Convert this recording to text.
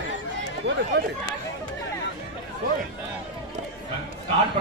Start.